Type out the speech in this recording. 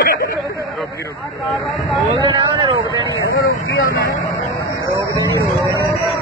روکی روکی۔ بول دینا اوہنے، روک دینی ہے۔ روکی اوہنے، روک دینی، روک دینی۔